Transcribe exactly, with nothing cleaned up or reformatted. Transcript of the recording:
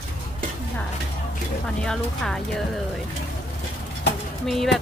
ค่ะ ตอนนี้ก็ลูกค้าเยอะเลย มีแบบ